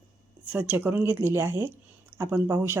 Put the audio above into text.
स्वच्छ करून घेतलेली आहे. आपण पाहू शकता.